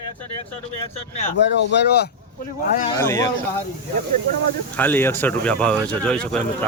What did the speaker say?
61, 61 રૂપિયા, 61 ને. ઉભા રહો, ઉભા રહો. ખાલી 61 રૂપિયા ભાવ છે. જોઈ શકો મિત્રો.